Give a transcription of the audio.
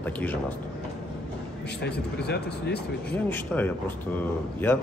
Такие же нас. Вы считаете, это предвзятое судейство? Я не считаю, я просто... Я